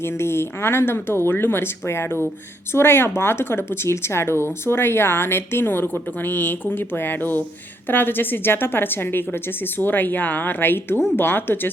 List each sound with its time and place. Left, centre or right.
0.0 s speech: left